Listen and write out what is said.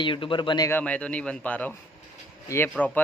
YouTuber बनेगा, मैं तो नहीं बन पा रहा हूँ। ये प्रॉपर।